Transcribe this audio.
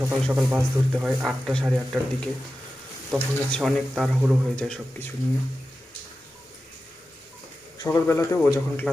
সকাল সকাল বাস ধরতে হয় 8টা 8:30টার দিকে, তখন হচ্ছে অনেক তাড়াহুড়ো হয়ে যায় সব কিছু নিয়ে। সকালবেলাতে ও যখন ক্লাস